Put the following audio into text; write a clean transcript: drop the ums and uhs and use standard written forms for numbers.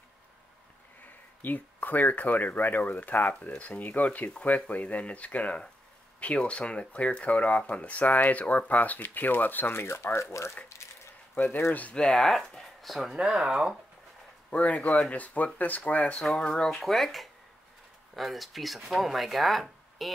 You clear coat it right over the top of this, and you go too quickly, then it's gonna peel some of the clear coat off on the sides, or possibly peel up some of your artwork. But there's that. So now we're gonna go ahead and just flip this glass over real quick on this piece of foam I got.